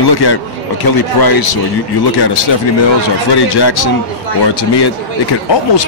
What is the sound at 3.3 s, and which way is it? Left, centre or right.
A man's voice, left.